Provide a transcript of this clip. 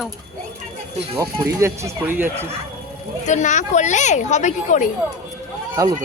তুই ব্লগ করেই যাচ্ছিস, করেই যাচ্ছিস। তো না করলে হবে কি করে? ভালো তো।